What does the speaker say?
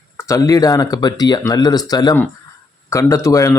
തള്ളിയിടാനൊക്കെ പറ്റിയ നല്ലൊരു സ്ഥലം കണ്ടെത്തുക.